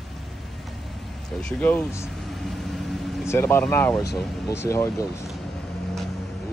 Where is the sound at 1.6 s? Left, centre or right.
Centre.